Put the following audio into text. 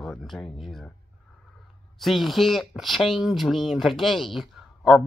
Wouldn't change either. See, you can't change me into gay or.